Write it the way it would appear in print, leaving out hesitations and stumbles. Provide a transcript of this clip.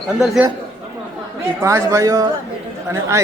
અંદર છે એ પાંચ ભાઈઓ અને આ.